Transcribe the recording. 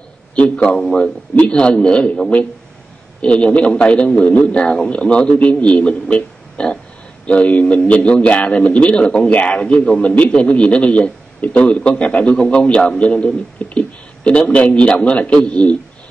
Chứ còn mà biết hơn nữa thì không biết. Ví dụ như biết ông Tây đó người nước nào, ông nói thứ tiếng gì mình không biết. Rồi mình nhìn con gà thì mình chỉ biết đó là con gà thôi, chứ còn mình biết thêm cái gì nữa bây giờ. Thì tôi có tại tôi không có ông dòm cho nên tôi biết cái đốm đen di động đó là cái gì.